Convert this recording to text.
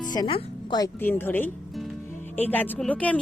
না কয়েকদিন ধরেই। এই গাছগুলোকে আমি